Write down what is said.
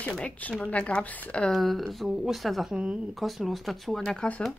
Im Action und da gab es so Ostersachen kostenlos dazu an der Kasse.